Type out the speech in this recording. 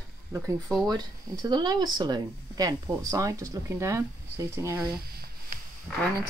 Looking forward into the lower saloon. Again, port side, just looking down, seating area. Going into